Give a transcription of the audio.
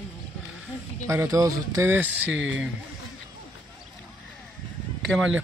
Para todos ustedes. Y ¿qué más les